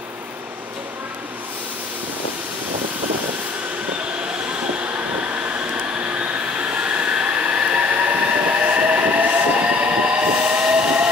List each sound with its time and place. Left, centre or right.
4.9 s train: right